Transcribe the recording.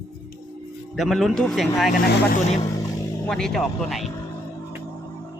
เดี๋ยวมาลุ้นธูปเสียงทายกันนะครับว่าตัวนี้ งวดนี้จะออกตัวไหน